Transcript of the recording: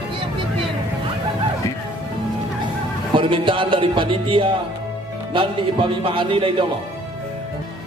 Permintaan dari panitia, nandi pami ma'nilai dolo.